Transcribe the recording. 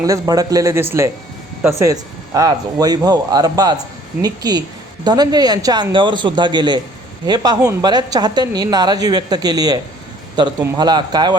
चांगलेच भडकलेले दिसले. तसेच आज वैभव, अरबाज, निक्की धनंजय यांच्या अंगावर सुद्धा गेले. हे पाहून बऱ्याच चाहत्यांनी नाराजी व्यक्त केली आहे. तर तुम्हाला काय